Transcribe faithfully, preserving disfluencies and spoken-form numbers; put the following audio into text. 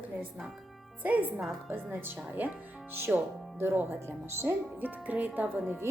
Знак. Цей знак означає, що дорога для машин відкрита, вони.